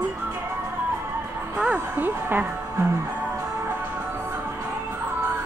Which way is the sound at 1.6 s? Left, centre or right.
Centre.